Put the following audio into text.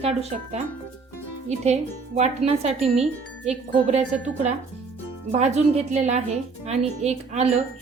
काढू शकता. इथे वाटणासाठी मी एक खोबऱ्याचा तुकडा भाजून घेतलेला आहे आणि एक आलं.